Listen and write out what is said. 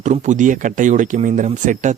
மற்றும் புதிய கட்டை உடைக்கும் இயந்திரம் செட்டாக.